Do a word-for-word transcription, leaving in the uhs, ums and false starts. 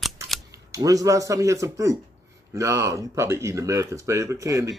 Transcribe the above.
When's the last time you had some fruit? No, you probably eating America's favorite candy.